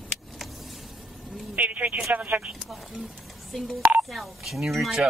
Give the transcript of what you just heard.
83276. Single cell. Can you reach out?